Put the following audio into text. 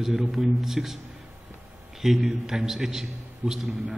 0.6 height times h ውስጥ ነው።